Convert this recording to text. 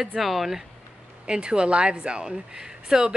Zone into a live zone. So.